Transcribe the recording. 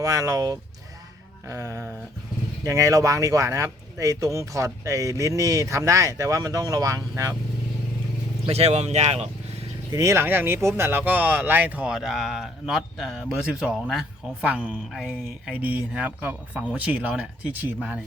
ว่าเรา ยังไงระวังดีกว่านะครับไอ้ตรงถอดไอ้ลิ้นนี่ทำได้ แต่ว่ามันต้องระวังนะครับ ไม่ใช่ว่ามันยากหรอก ทีนี้หลังจากนี้ปุ๊บเนี่ยเราก็ไล่ถอด น็อตเบอร์ 12 นะ ของฝั่ง ID นะครับ ก็ฝั่งหัวฉีดเราเนี่ยที่ฉีดมาเนี่ย